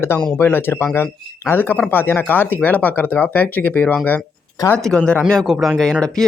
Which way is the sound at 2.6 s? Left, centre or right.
Left.